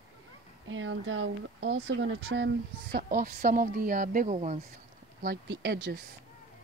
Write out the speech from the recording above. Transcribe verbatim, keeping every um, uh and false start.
And uh, we're also gonna trim so off some of the uh, bigger ones, like the edges.